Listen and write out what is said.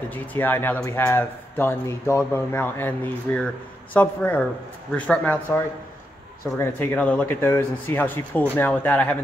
The GTI, now that we have done the dogbone mount and the rear subframe or rear strut mount, sorry. So we're gonna take another look at those and see how she pulls now with that. I haven't